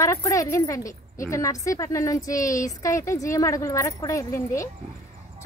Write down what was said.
వరకు కూడా వెళ్ళిందండి. ఇక్కడ నర్సీపట్నం నుంచి ఇసుక అయితే జీఎం అడుగుల వరకు కూడా వెళ్ళింది.